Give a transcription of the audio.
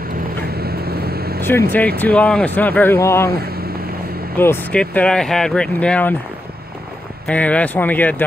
Shouldn't take too long, it's not very long. Little skit that I had written down, and I just want to get it done.